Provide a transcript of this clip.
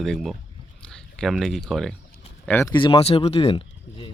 দেখবো কেমনে কি করে। এক আধ কেজি মাছ হয় প্রতিদিন? জি।